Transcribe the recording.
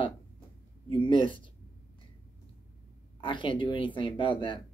You missed. I can't do anything about that.